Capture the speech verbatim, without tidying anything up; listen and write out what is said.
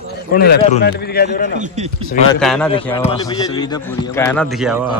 कौन है कहना दिखा हुआ, सुविधा पूरी है, कहना दिखा हुआ।